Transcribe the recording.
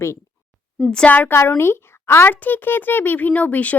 যার কারণে আর্থিক ক্ষেত্রে বিভিন্ন বিষয়।